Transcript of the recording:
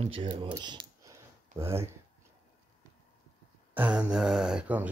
Hondje waas weg. En kwaam ze